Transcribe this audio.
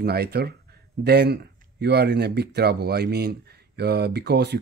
Igniter, then you are in a big trouble. I mean, because you